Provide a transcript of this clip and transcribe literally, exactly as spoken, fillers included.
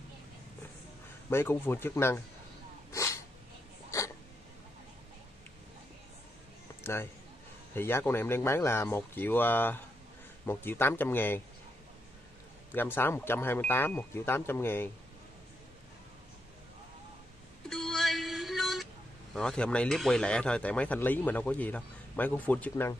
Máy cũng full chức năng. Đây, thì giá con này em đang bán là một triệu một triệu tám trăm ngàn. Gam sáu một trăm hai mươi tám, một triệu tám trăm ngàn. Đó, thì hôm nay clip quay lẹ thôi, tại máy thanh lý mà đâu có gì đâu. Máy cũng full chức năng.